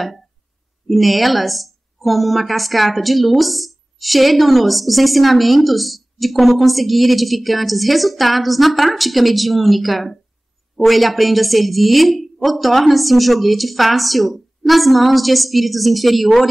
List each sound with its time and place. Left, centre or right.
0.8 s a woman's voice: centre